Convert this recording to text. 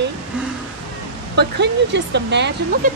But couldn't you just imagine? Look at